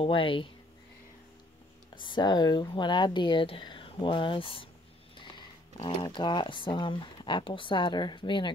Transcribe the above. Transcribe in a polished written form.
Away. So what I did was I got some apple cider vinegar.